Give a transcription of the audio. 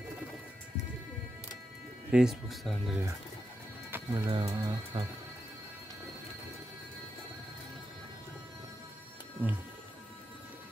Facebook Sandra. Бля.